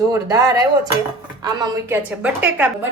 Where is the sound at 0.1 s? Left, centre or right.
Centre.